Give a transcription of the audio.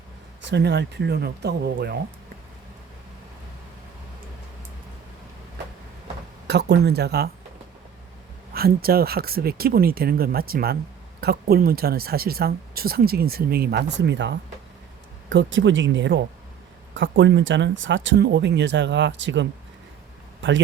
설명할 필요는 없다고 보고요. 갑골문자가 한자 학습의 기본이 되는 건 맞지만 갑골문자는 사실상 추상적인 설명이 많습니다. 그 기본적인 예로 갑골문자는 4,500여 자가 지금 발견.